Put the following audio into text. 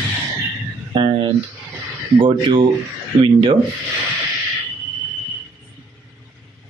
And go to window.